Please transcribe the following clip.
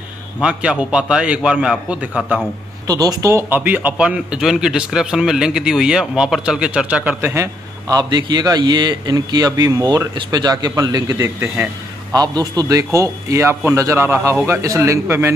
वहाँ क्या हो पाता है एक बार मैं आपको दिखाता हूँ। तो दोस्तों अभी अपन जो इनकी डिस्क्रिप्शन में लिंक दी हुई है वहाँ पर चल के चर्चा करते हैं। आप देखिएगा ये इनकी अभी मोर, इस पर जाके अपन लिंक देखते हैं। आप दोस्तों देखो ये आपको नज़र आ रहा होगा, इस लिंक पे मैंने।